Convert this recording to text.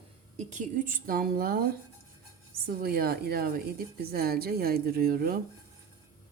2-3 damla sıvı yağ ilave edip güzelce yaydırıyorum.